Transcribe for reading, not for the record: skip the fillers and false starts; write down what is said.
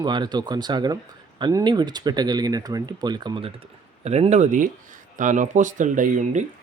వారితో కొనసాగడం, అన్నీ విడిచిపెట్టగలిగినటువంటి పోలిక మొదటిది. రెండవది, తాను అపోస్తలుడై ఉండి.